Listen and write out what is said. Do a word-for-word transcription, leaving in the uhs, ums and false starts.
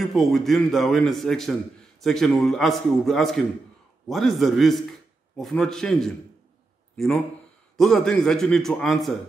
People within the awareness section section will ask will be asking, what is the risk of not changing? You know, those are things that you need to answer.